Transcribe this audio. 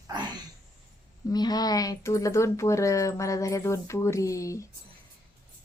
मी हाय, तुला दोन पोरं, मला झाल्या दोन पोरी.